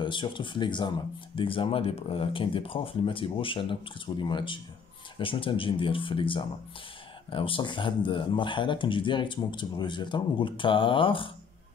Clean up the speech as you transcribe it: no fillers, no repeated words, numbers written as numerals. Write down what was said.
Surtout في l'examen كاين des profs اللي ما تيبغوش انك تكتبوا لهم هادشي. شنو تنجي ندير في l'examen؟ وصلت لهاد المرحلة، كنجي directement نكتب résultat ونقول car.